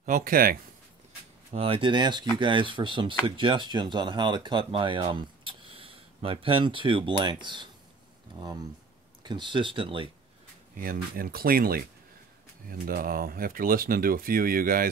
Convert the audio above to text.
Okay, well, I did ask you guys for some suggestions on how to cut my my pen tube lengths consistently and cleanly. And after listening to a few of you guys,